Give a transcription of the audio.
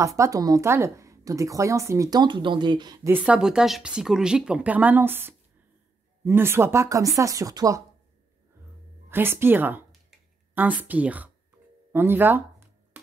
Pas ton mental dans des croyances limitantes ou dans des sabotages psychologiques en permanence. Ne sois pas comme ça sur toi. Respire. Inspire. On y va?